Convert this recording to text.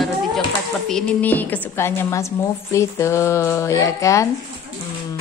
Roti coklat seperti ini nih kesukaannya Mas Muflih tuh, ya kan?